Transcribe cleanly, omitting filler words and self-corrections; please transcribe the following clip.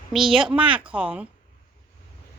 มีเยอะมากของ